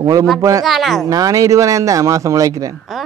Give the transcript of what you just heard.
உங்களுக்கு 30, நானே 20,000 தான் மாதம் உழைக்கிறேன்.